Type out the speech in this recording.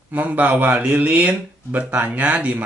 Membawa lilin, bertanya di